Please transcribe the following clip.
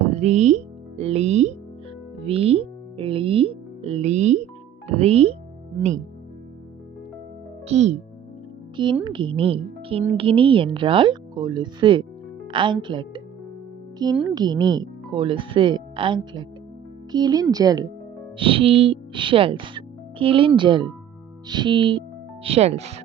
ரி, லி, வி, லி, லி, ரி, நி. கி, கிண்கிணி. கிண்கிணி என்றால் கொலுசு, ஆங்க்லெட். கிண்கிணி கொலுசு, anklet. கிளிஞ்சல், she shells. கிளிஞ்சல், she shells.